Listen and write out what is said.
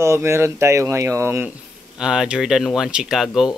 So, meron tayo ngayong Jordan 1 Chicago.